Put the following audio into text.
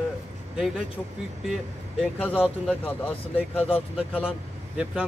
Devlet çok büyük bir enkaz altında kaldı. Aslında enkaz altında kalan deprem